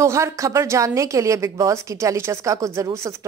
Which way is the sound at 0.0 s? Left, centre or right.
Right.